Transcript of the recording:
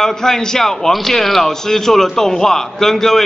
来看一下王建仁老师做的动画，跟各位。